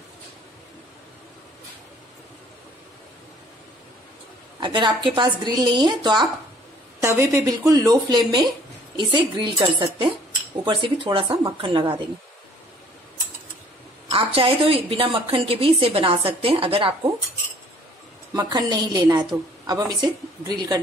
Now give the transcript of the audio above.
अगर आपके पास ग्रिल नहीं है तो आप तवे पे बिल्कुल लो फ्लेम में इसे ग्रिल कर सकते हैं। ऊपर से भी थोड़ा सा मक्खन लगा देंगे। आप चाहे तो बिना मक्खन के भी इसे बना सकते हैं, अगर आपको मक्खन नहीं लेना है तो। अब हम इसे ग्रिल करने।